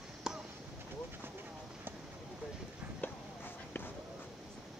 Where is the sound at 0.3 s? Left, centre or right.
Centre.